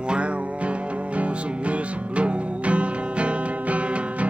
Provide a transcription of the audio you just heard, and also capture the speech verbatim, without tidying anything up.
Wow, some whistle blow.